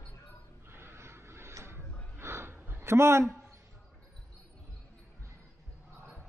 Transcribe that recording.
Come on.